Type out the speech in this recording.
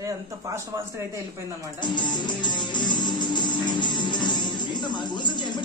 అంత fast fast అయితే వెళ్ళిపోయింది అనమాట.